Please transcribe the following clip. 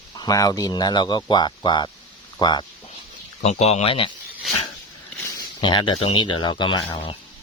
มาเอาดินนะเราก็กวาดกวาดกวาด กองกองไว้เนี่ย นะครับเดี๋ยวตรงนี้เดี๋ยวเราก็มาเอา